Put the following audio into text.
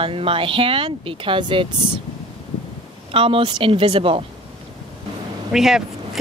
On my hand because it's almost invisible. We have